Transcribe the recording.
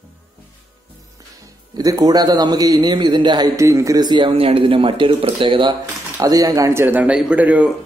ഇത് കൂടാതെ നമുക്ക് ഇനിയും ഇതിന്റെ ഹൈറ്റ് ഇൻക്രീസ് ചെയ്യാവുന്നതാണ് ഇതിന്റെ മറ്റൊരു പ്രത്യേകത. അത് ഞാൻ കാണിച്ചു തരുന്നുണ്ട്. ഇവിടെ ഒരു